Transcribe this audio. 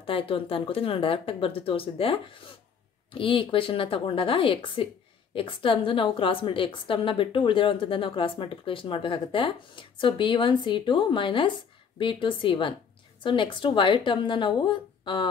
ಆಯಿತು ಅಂತ ಅನ್ಕೋತೀನಿ. ನಾನು ಡೈರೆಕ್ಟಾಗಿ ಬರೆದು ತೋರಿಸಿದ್ದೆ. ಈ ಈಕ್ವೇಷನ್ನ ತಗೊಂಡಾಗ ಎಕ್ಸ್ ಟರ್ಮ್ದು ನಾವು ಎಕ್ಸ್ ಟರ್ಮ್ನ ಬಿಟ್ಟು ಉಳಿದಿರೋವಂಥದ್ದನ್ನು ನಾವು ಕ್ರಾಸ್ ಮಲ್ಟಿಪ್ಲಿಕೇಶನ್ ಮಾಡಬೇಕಾಗುತ್ತೆ. So b1 c2 minus b2 c1. So next y ಟರ್ಮ್ನ ನಾವು